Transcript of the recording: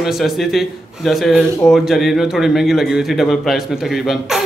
में सस्ती थी जैसे, और जरीर में थोड़ी महंगी लगी हुई थी, डबल प्राइस में तकरीबन।